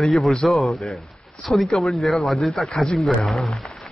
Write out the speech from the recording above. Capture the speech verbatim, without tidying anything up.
이게 벌써 네. 손익감을 내가 완전히 딱 가진 거야.